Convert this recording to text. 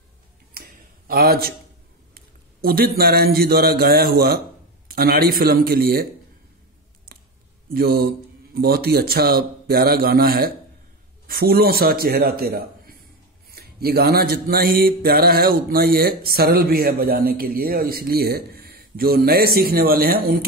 आज उदित नारायण जी द्वारा गाया हुआ अनाड़ी फिल्म के लिए जो बहुत ही अच्छा प्यारा गाना है, फूलों सा चेहरा तेरा। ये गाना जितना ही प्यारा है उतना ये सरल भी है बजाने के लिए, और इसलिए जो नए सीखने वाले हैं उनके।